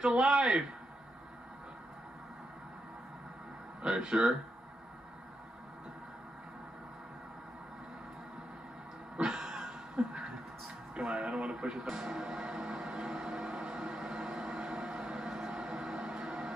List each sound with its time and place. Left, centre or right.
0.0 s speech: centre
3.8 s speech: centre
9.1 s a sound: right
11.0 s speech: right
11.9 s music: right